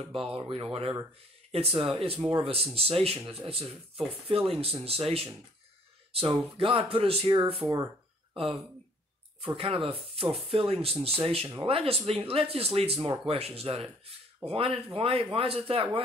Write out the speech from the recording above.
Football or whatever. It's more of a sensation. It's a fulfilling sensation. So God put us here for kind of a fulfilling sensation. Well, that just leads to more questions, doesn't it? Well, why is it that way?